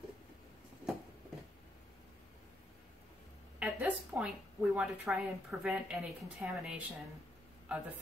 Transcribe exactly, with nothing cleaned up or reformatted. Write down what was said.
At this point, we want to try and prevent any contamination of the